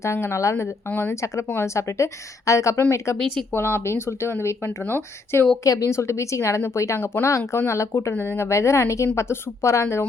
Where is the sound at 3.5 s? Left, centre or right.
Left.